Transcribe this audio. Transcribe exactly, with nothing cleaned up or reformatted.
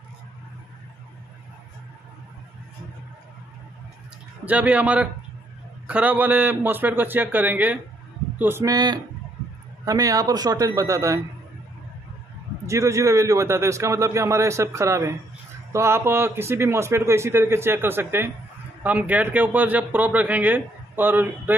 जब ये हमारा ख़राब वाले मॉसफेट को चेक करेंगे तो उसमें हमें यहाँ पर शॉर्टेज बताता है, zero zero value बताता है। इसका मतलब कि हमारा ये सब ख़राब है। तो आप किसी भी मॉसफेट को इसी तरीके से चेक कर सकते हैं। हम गेट के ऊपर जब प्रोब रखेंगे और।